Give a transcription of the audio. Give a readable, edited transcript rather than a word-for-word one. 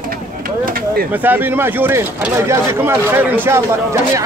مثابين مأجورين، الله يجازيكم ألف خير إن شاء الله جميعا.